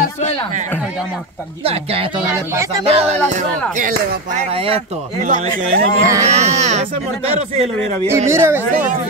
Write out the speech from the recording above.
No, es que a esto no le pasa nada, viejo. ¿Qué le va a pasar a esto? No, es que ese mortero sí lo hubiera visto. Y mire, ve.